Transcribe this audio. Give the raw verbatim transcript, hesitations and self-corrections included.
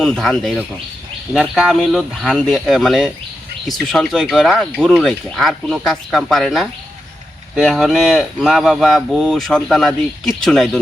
ধান দেয় এরকম। ইনার কাম এলো ধান দিয়ে, এ, মানে কিছু সঞ্চয় করা, গরু রেখে আর কোনো কাজ কাম পারে না। তো এখন মা বাবা বউ সন্তান আদি কিচ্ছু নাই।